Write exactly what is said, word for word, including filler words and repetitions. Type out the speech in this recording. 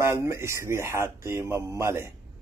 Maalmo isriixaa qiimo ma leh.